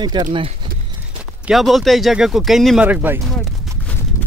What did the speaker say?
करना है। क्या बोलते हैं इस जगह को? कैनी मरक भाई।